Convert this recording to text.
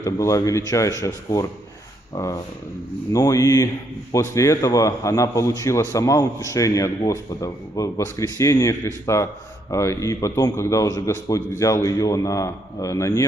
Это была величайшая скорбь. Но и после этого она получила сама утешение от Господа, воскресение Христа, и потом, когда уже Господь взял ее на небо,